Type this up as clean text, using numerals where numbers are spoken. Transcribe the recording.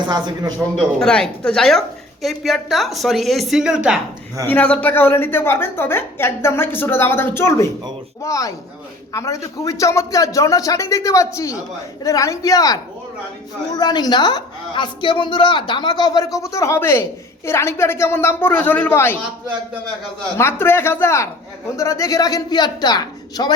আছে কিনা সন্দেহ। রাইট, তো যাই হোক, এই পেয়ারটা, সরি, এই সিঙ্গেলটা 3000 টাকা হলে নিতে পারবেন, তবে একদম না, কিছুটা দামাদামি চলবে। অবশ্যই। ভাই, আমরা কিন্তু খুবই চমৎকার ঝর্ণা শার্টিং দেখতে পাচ্ছি। হ্যাঁ ভাই। এটা running pair? Full running ভাই। ফুল রানিং না? হ্যাঁ। আজকে বন্ধুরা ধামাকা অফারে কবুতর হবে। এই রানিং পেয়ারটা কেমন দাম পড়বে জলিল ভাই? মাত্র একদম 1000। মাত্র 1000। বন্ধুরা দেখে রাখেন পেয়ারটা সবাই।